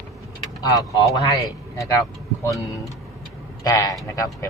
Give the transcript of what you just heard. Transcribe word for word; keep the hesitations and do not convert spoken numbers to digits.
เอาของมาให้นะครับ คน แก่นะครับ